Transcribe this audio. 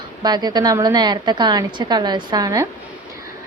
ബാക്കിയൊക്കെ നമ്മൾ നേരത്തെ കാണിച്ച കളേഴ്സാണ്.